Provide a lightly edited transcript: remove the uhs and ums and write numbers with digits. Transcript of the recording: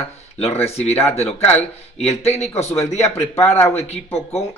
Lo recibirá de local y el técnico Zubeldía prepara un equipo con